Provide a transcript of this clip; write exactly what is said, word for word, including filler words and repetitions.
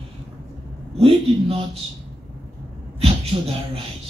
We did not capture that right.